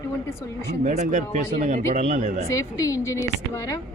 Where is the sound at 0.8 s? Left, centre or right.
Right.